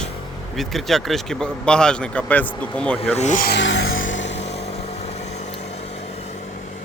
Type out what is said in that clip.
Відкриття кришки багажника без допомоги рук.